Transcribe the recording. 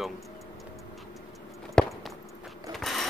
用。